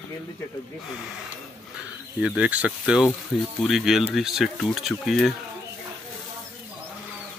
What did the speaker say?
ये देख सकते हो, ये पूरी गैलरी से टूट चुकी है।